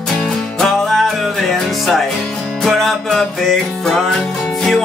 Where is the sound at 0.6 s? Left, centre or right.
Centre.